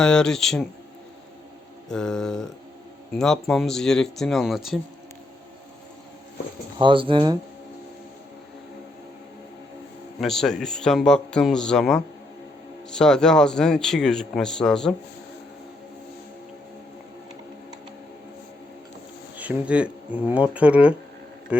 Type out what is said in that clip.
Ayarı için ne yapmamız gerektiğini anlatayım. Haznenin mesela üstten baktığımız zaman sadece haznenin içi gözükmesi lazım. Şimdi motoru